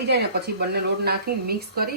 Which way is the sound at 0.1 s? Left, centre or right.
Right.